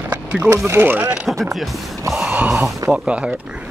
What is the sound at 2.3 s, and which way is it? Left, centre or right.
Speech, centre.